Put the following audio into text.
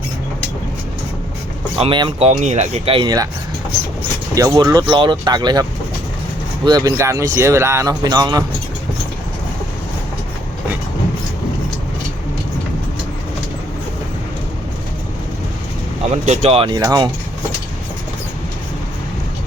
เอาแม่มันกองนี่แหละใกล้ๆนี่แหละ เดี๋ยววนรถล้อรถตักเลยครับ เพื่อเป็นการไม่เสียเวลาเนาะพี่น้องเนาะ เอามันจ่อๆนี่แหละเฮา